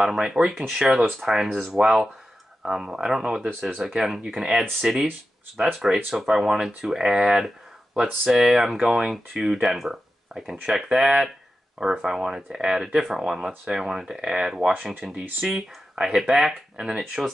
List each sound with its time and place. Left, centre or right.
0.0 s speech: centre
16.7 s speech: centre
17.0 s speech: centre